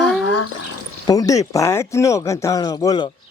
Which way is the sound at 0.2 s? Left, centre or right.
Left.